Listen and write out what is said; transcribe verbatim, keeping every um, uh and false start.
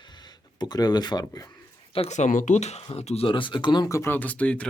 Покрили фарбою. Так само тут. А тут зараз економка, правда, стоїть.